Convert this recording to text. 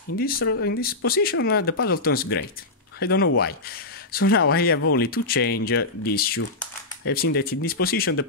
In this position, the puzzle turns great. I don't know why. So now I have only to change this shoe. I've seen that in this position the